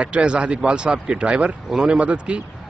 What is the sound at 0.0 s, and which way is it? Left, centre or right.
Speech, centre.